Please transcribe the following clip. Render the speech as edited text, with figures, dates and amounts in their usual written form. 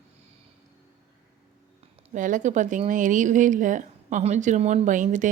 விளக்கு பார்த்திங்கன்னா எரியவே இல்லை, அமைச்சிருமோன்னு பயந்துட்டே.